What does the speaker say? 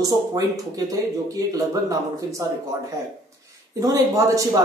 200 point ठोके थे, जो कि एक लगभग नामुमकिन सा रिकॉर्ड है। इन्होंने एक बहुत अच्छी बात